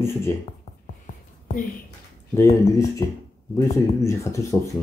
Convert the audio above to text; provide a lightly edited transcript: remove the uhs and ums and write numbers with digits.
유리수지. 네. 근데 얘는 유리수지. 무리수 유리수 같을 수 없으니까.